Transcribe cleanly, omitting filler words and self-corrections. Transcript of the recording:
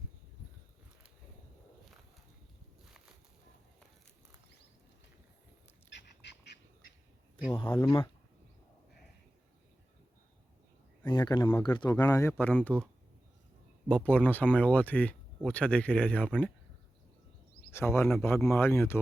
તો હાલમાં અહીંયા કને મગર તો ઘણા છે, પરંતુ બપોરનો સમય હોવાથી ઓછા દેખાઈ રહ્યા છે આપણને. સવારના ભાગમાં આવીએ તો.